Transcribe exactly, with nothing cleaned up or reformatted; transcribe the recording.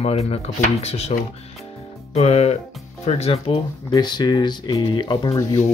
Out in a couple weeks or so. But for example, this is a album review.